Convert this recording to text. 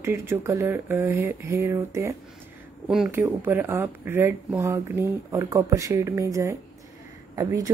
जो colour hair होते हैं उनके ऊपर आप रेड, मोहागनी और कॉपर शेड में जाएं। अभी जो